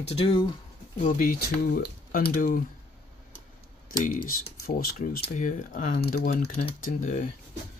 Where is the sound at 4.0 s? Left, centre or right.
Left.